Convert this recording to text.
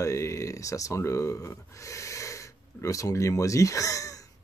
Et ça sent le sanglier moisi.